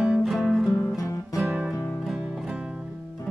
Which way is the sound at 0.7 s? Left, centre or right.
Left.